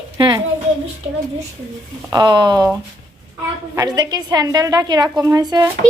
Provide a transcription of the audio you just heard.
হ্যাঁ। 20 টাকা জুস কিনেছি। ও, আর দেখি স্যান্ডেলটা কিরকম হয়েছে।